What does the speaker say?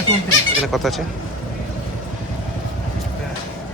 এখানে কত আছে?